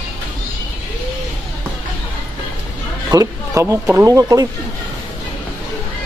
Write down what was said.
Klip, kamu perlu nggak klip?